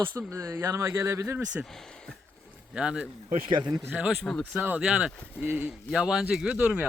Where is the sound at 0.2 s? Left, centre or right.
Right.